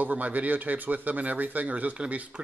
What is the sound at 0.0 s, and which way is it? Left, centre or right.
Speech, right.